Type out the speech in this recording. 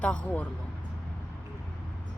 Та горло.